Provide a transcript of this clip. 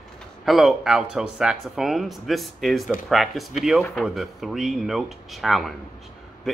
Hello, alto saxophones. This is the practice video for the 3-note challenge. The